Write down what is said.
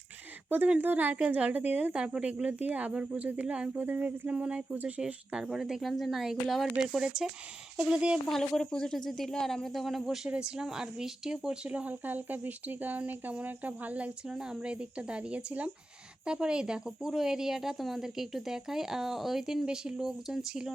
প্রথমে তো নারকেল জলটা দিয়ে দিল, তারপর এগুলো দিয়ে আবার পুজো দিল। আমি প্রথমে ভেবেছিলাম মনে হয় পুজো শেষ, তারপরে দেখলাম যে না, এগুলো আবার বের করেছে। এগুলো দিয়ে ভালো করে পুজো টুজো দিল। আর আমরা তো ওখানে বসে রয়েছিলাম, আর বৃষ্টিও পড়ছিলো হালকা হালকা। বৃষ্টির কারণে কেমন একটা ভালো লাগছিলো না, আমরা এদিকটা দাঁড়িয়েছিলাম। তারপরে এই দেখো পুরো এরিয়াটা তোমাদেরকে একটু দেখাই। ওই দিন বেশি লোকজন ছিল।